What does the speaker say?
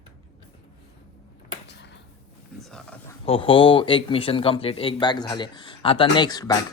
हो हो, एक मिशन कंप्लीट, एक बॅग झाले. आता नेक्स्ट बॅग.